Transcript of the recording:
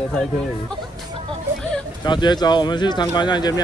才可以。小杰走，我们去参观那间庙。